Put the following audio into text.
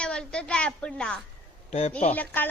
പോലത്തെ ടാപ്പ് ഉണ്ടാ? ടേപ്പാ? നീല.